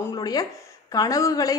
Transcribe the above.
அவங்களுடைய கனவுகளை.